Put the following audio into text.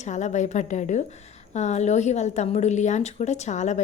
చాలా భయపడ్డాడు. లోహి వాళ్ళ తమ్ముడు లియాన్ష్ కూడా చాలా.